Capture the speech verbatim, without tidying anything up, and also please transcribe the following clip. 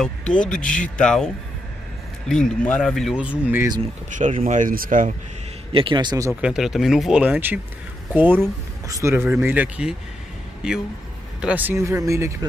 Todo digital, lindo, maravilhoso mesmo, capricharam demais nesse carro. E aqui nós temos Alcântara também no volante, couro, costura vermelha aqui e o tracinho vermelho aqui para